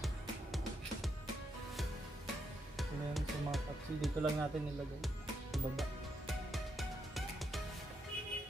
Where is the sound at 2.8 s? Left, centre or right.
Centre.